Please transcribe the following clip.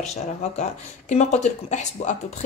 برشا. راه هكا كيما قلت لكم احسبوا à peu près.